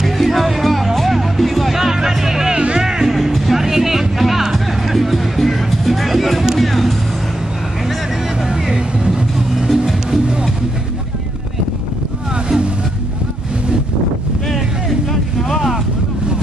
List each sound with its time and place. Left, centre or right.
0.0 s music: centre
1.7 s music: centre
2.5 s music: right
2.8 s music: centre
3.3 s music: centre
3.6 s music: centre
8.4 s vehicle: centre
8.7 s vehicle: right
9.5 s music: centre
15.4 s boat: centre